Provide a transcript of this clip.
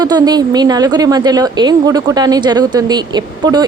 మీ నలుగురి మధ్యలో ఏం గుడుకుటాని జరుగుతుంది? ఎప్పుడు?